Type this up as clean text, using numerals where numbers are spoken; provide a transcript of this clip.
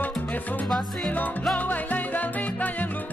Es un vacilón. Lo baila Hidalmita y en